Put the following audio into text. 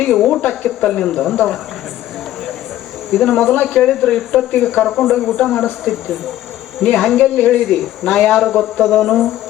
ಊಟ ಕಿತ್ತಲ್ ನಿಂದು ಅಂದವ. ಇದನ್ನ ಮೊದಲ ಕೇಳಿದ್ರೆ ಇಟ್ಟೊತ್ತಿಗೆ ಕರ್ಕೊಂಡೋಗಿ ಊಟ ಮಾಡಿಸ್ತಿದ್ದೆ. ನೀ ಹಂಗೆಲ್ಲಿ ಹೇಳಿದಿ, ನಾ ಯಾರು ಗೊತ್ತದನು?